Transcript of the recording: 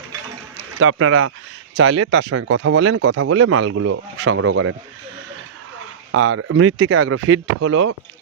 তো আপনারা চাইলে তার সঙ্গে কথা বলেন, কথা বলে মালগুলো সংগ্রহ করেন। আর মৃত্তিকা অ্যাগ্রোফিড হলো।